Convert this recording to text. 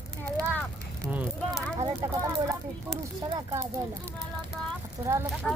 আর একটা কথা বলে, পুরুষ ছাড়া কাজ হয় না। তোরা।